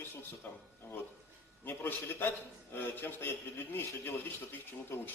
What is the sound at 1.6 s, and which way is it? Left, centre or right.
A man's voice, left.